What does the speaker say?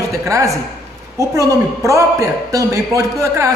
Ter crase. O pronome própria também pode ter crase.